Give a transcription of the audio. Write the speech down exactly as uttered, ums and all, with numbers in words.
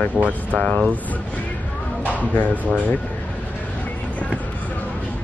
Like what styles you guys like.